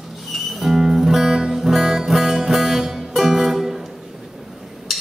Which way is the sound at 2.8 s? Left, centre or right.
Centre.